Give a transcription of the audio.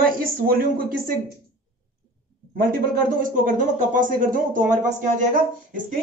मैं इस वॉल्यूम को किससे मल्टीपल कर दूं, इसको कर दूं, कप्पा से कर दूं, तो हमारे पास क्या आ जाएगा, इसके।